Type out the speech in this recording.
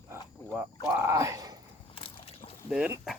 บัวว้าย เดิน